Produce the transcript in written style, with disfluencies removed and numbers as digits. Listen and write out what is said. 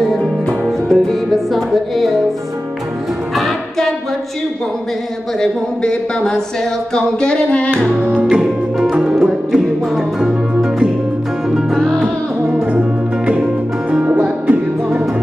Believe in something else. I got what you want, man, but it won't be by myself. Gonna get it now. What do you want? Oh, what do you want?